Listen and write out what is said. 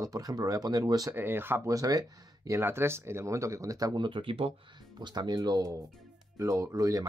Por ejemplo, le voy a poner hub USB y en la 3, en el momento que conecte algún otro equipo, pues también lo iré.